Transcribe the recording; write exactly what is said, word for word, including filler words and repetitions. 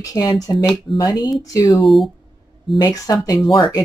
can to make money to make something work. It